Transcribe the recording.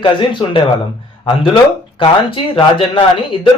Cousins ఉండేవాళ్ళం. అందులో కాంచి, రాజన్న అని ఇద్దరు.